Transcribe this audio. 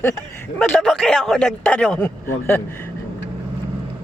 Ba't naman kaya ako nagtanong? Huwag mo.